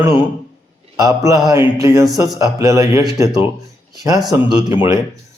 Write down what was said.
जणू आपला हा इंटेलिजन्सच आपल्याला यश देतो ह्या समजुतीमुळे.